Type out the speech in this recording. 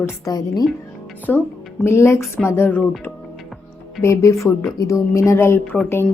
ತೋರಿಸ್ತಾ ಇದ್ದೀನಿ. So Millex mother root baby food, ಇದು ಮಿನರಲ್, ಪ್ರೋಟೀನ್.